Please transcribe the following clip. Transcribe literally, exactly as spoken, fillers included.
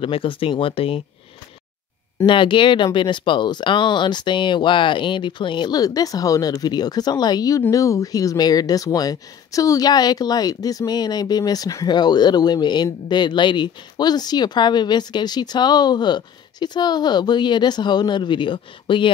To make us think one thing. Now, Gary done been exposed. I don't understand why Andy playing. Look, that's a whole nother video. Because I'm like, you knew he was married. That's one. Two, y'all acting like this man ain't been messing around with other women. And that lady, wasn't she a private investigator? She told her. She told her. But yeah, that's a whole nother video. But yeah.